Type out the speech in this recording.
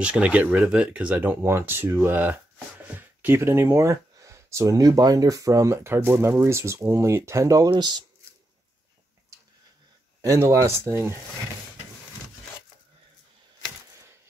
Just going to get rid of it because I don't want to keep it anymore. So a new binder from Cardboard Memories was only $10. And the last thing